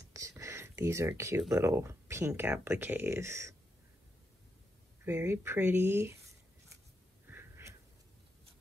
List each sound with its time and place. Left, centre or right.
0.1 s speech: centre
5.0 s speech: centre
7.2 s a sound: centre